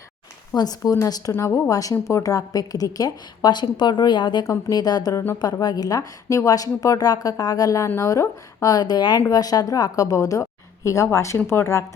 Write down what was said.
ಒಂದು ಸ್ಪೂನಷ್ಟು ನಾವು ವಾಷಿಂಗ್ ಪೌಡ್ರ್ ಹಾಕ್ಬೇಕು ಇದಕ್ಕೆ. ವಾಷಿಂಗ್ ಪೌಡ್ರು ಯಾವುದೇ ಕಂಪ್ನಿದಾದ್ರೂ ಪರವಾಗಿಲ್ಲ. ನೀವು ವಾಷಿಂಗ್ ಪೌಡ್ರ್ ಹಾಕೋಕ್ಕಾಗಲ್ಲ ಅನ್ನೋರು ಇದು ಹ್ಯಾಂಡ್ ವಾಶ್ ಆದರೂ ಹಾಕೋಬೋದು. ಈಗ ವಾಷಿಂಗ್ ಪೌಡ್ರ್ ಹಾಕ್ತಾ.